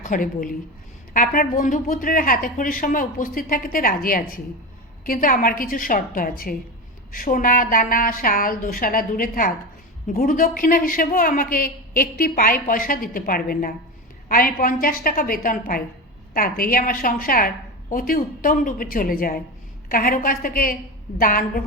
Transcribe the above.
অক্ষরে বলি। আপনার বন্ধুপুত্রের হাতে খড়ির সময় উপস্থিত থাকিতে রাজি আছি, কিন্তু আমার কিছু শর্ত আছে। সোনা দানা শাল দোশালা দূরে থাক, গুরুদক্ষিণা হিসেবেও আমাকে একটি পাই পয়সা দিতে পারবে না। আমি 50 টাকা বেতন পাই, তাতেই আমার সংসার অতি উত্তম রূপে চলে যায়। কাহারও কাছ থেকে দান গ্রহণ।